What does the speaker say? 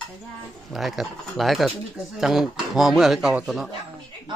หลายก็จังห่อเมื่อคือเก่าตัวเนาะ